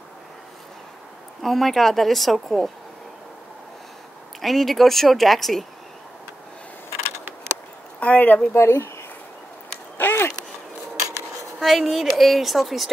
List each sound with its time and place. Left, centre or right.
1.4 s a woman's voice: centre
4.4 s a woman's voice: centre
8.0 s speech: left
8.5 s speech: left
9.9 s a sound: left
11.6 s a woman's voice: centre